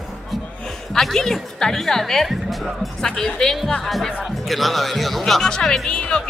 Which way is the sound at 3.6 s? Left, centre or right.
Centre.